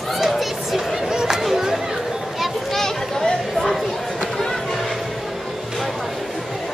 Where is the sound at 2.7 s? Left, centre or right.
Centre.